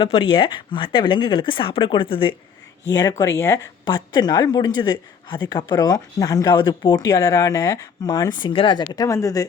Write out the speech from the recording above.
பொரிய மற்ற விலங்குகளுக்கு சாப்பிட கொடுத்தது. ஏறக்குறைய 10 நாள் முடிஞ்சது. அதுக்கப்புறம் நான்காவது போட்டியாளரான மான் சிங்கராஜா கிட்ட வந்தது.